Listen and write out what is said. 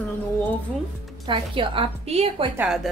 No ovo. Tá aqui, ó, a pia, coitada.